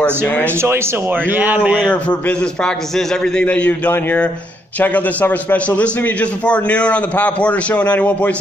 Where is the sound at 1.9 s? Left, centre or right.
Left.